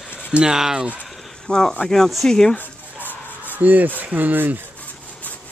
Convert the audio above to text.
No. Well, I cannot see him. He is coming.